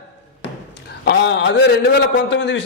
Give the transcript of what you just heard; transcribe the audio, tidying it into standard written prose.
అదే 2019.